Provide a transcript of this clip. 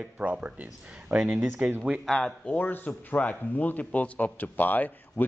Properties. And in this case, we add or subtract multiples up to pi. We